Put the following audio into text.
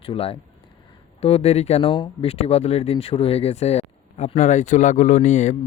চুলায়। তো দেরি কেন, বৃষ্টি বাদলের দিন শুরু হয়ে গেছে। আপনারা এই চুলাগুলো নিয়ে।